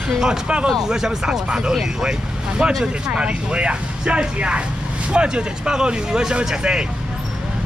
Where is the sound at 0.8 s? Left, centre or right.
Centre.